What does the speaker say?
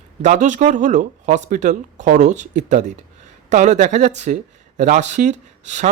দ্বাদশ ঘর হলো হসপিটাল, খরচ ইত্যাদির। তাহলে দেখা যাচ্ছে রাশির